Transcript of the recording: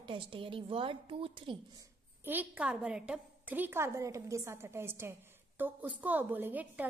Attached है, यानी 1 2 3, एक carbon atom 3 carbon atom के साथ अटैच्ड है, तो उसको हम बोलेंगे।